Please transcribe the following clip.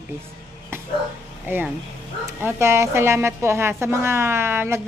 Peace. Ayan. At salamat po ha sa mga nag